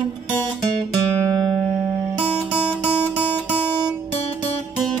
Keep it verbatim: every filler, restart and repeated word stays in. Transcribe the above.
(no speech)